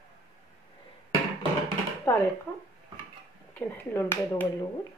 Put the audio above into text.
الطريقة كنحلو البيض هو الأول.